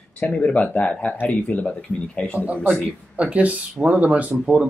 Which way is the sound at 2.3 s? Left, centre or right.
Right.